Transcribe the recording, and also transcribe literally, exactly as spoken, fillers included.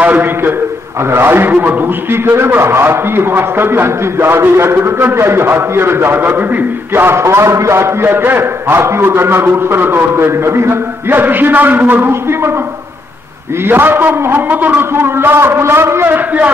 بھی کہ اگر آئی گوما دوستی کرے، گڑا ہاتھی واسطہ بھی ہنچیں جاگہ یا بکن کہ آئی ہاتھی ءَ را جاگہ بھی بھی کہ آ سوار بھی ہاتھی ءَ کہ ہاتھی و ڈنا روڈ سر دور دیگ نبی نا، یا چشینانی گوما دوستی مکن۔ یا تو محمد رسول اللہ غلامی اختیار۔